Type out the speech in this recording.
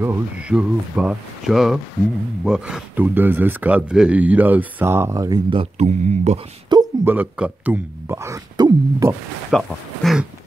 Hoje bate uma, todas as caveiras saem da tumba, tumba, laca, tumba, tumba, tá.